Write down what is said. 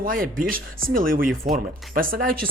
Більш сміливої форми, представляючи.